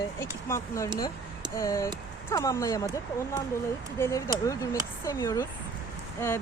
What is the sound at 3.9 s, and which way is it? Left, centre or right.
Speech, centre.